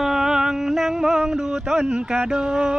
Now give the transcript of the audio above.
งนั่งมองดูต้นกระโด